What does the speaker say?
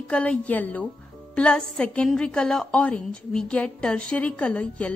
Color yellow plus secondary color orange, we get tertiary color yellow.